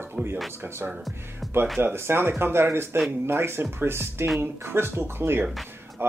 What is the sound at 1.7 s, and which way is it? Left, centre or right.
Speech, right.